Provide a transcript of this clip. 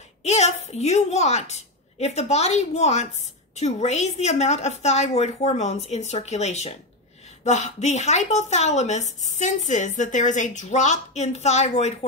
If the body wants to raise the amount of thyroid hormones in circulation, the hypothalamus senses that there is a drop in thyroid